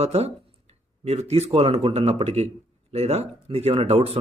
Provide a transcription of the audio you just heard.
తర్వాత మీరు తీసుకోవాలనుకుంటున్నప్పటికీ లేదా మీకు ఏమైనా డౌట్స్.